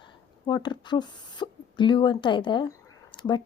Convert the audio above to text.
Water proof glue ಅಂತ ಇದೆ, but.